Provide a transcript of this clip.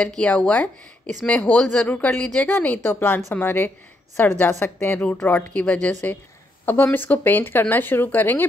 किया हुआ है। इसमें होल ज़रूर कर लीजिएगा, नहीं तो प्लांट्स हमारे सड़ जा सकते हैं रूट रॉट की वजह से। अब हम इसको पेंट करना शुरू करेंगे।